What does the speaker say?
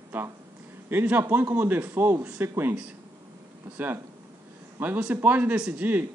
Tá? Ele já põe como default sequência, tá certo? Mas você pode decidir.